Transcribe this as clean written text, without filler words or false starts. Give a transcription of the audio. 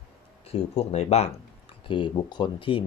คือพวกไหนบ้าง คือบุคคลที่